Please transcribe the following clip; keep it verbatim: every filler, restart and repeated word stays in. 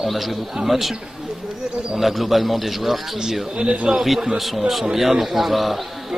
On a joué beaucoup de matchs. On a globalement des joueurs qui, au niveau rythme, sont, sont bien. Donc on va,